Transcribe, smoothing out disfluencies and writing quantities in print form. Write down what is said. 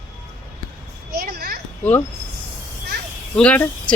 ఇంగాడ.